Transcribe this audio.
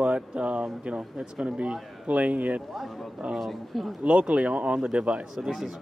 But it's going to be playing it locally on the device. So this is